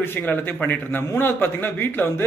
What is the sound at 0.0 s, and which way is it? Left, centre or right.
A man's voice, left.